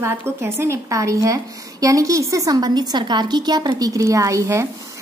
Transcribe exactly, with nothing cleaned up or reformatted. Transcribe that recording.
विवाद को कैसे निपटा रही है, यानी कि इससे संबंधित सरकार की क्या प्रतिक्रिया आई है।